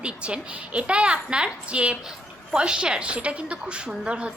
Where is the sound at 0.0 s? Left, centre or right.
Centre.